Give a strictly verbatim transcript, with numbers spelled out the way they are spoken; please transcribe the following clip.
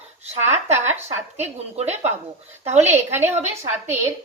সাত আর সাতকে গুণ করে পাবো। তাহলে এখানে হবে সাতের।